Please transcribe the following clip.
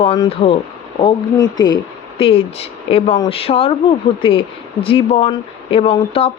গন্ধ, অগ্নিতে তেজ এবং সর্বভূতে জীবন এবং।